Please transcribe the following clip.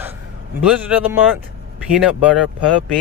Blizzard of the month, Peanut Butter Puppy.